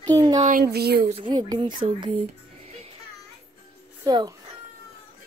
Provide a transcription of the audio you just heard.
59 views. We are doing so good. So.